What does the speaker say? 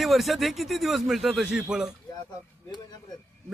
वर्षात हे किती दिवस मिळतात अशी फळं? हे आता मे महिन्यापर्यंत.